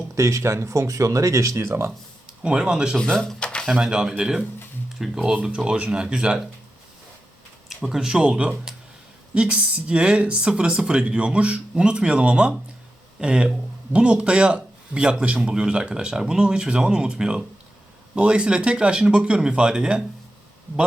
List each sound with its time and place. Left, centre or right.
0.2 s speech: right
2.4 s speech: centre
3.0 s speech: centre
3.7 s speech: centre
7.7 s speech: centre